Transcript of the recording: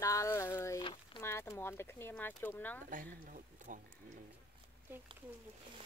ដល់ហើយមកតម្រាំតែគ្នាមកជុំហ្នឹង ដែរហ្នឹងដូចថង។